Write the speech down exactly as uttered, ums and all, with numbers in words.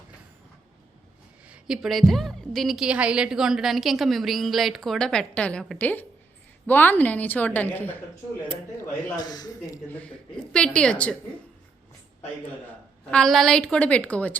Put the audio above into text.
ఇప్పుడైతే దీనికి హైలైట్గా ఉండడానికి ఇంకా మేము రింగ్ లైట్ కూడా పెట్టాలి ఒకటి. బాగుంది నేను చూడడానికి. పెట్టచ్చు, లేదంటే వైర్ లాగేసి దీని కింద పెట్టి పెట్టియచ్చు. పైకి ఇలాగా. అలా లైట్ కూడా పెట్టుకోవచ్చు.